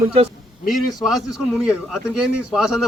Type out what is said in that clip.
మీరు శ్వాస తీసుకుని మునిగారు, అతనికి ఏంది శ్వాస.